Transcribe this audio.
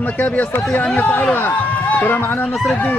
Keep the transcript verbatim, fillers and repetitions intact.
المكابي يستطيع أن يفعلها. كرة معنا نصر الدين.